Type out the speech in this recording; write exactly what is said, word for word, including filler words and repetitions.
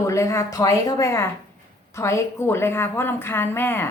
ดเลยค่ะ ถอยเข้าไปค่ะ ถอยกูดเลยค่ะ เพราะรำคาญแม่